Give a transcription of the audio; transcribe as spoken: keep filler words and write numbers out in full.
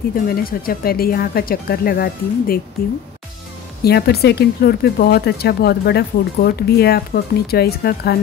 थी तो मैंने सोचा पहले यहाँ का चक्कर लगाती हूँ, देखती हूँ। यहाँ पर सेकंड फ्लोर पे बहुत अच्छा, बहुत बड़ा फूड कोर्ट भी है, आपको अपनी चॉइस का खाना।